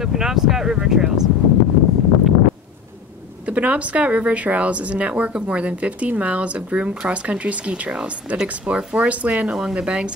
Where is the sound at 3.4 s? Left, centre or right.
Right.